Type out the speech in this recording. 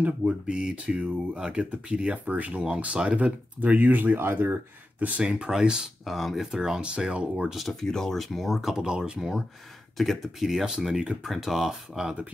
Would be to get the PDF version alongside of it. They're usually either the same price if they're on sale, or just a few dollars more, a couple dollars more to get the PDFs, and then you could print off the